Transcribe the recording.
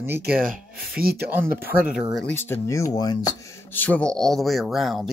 NECA feet on the Predator, at least the new ones, swivel all the way around.